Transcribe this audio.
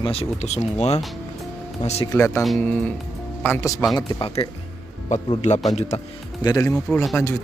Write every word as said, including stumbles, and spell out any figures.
Masih utuh semua, masih kelihatan pantas banget dipakai. empat puluh delapan juta, nggak ada lima puluh delapan juta.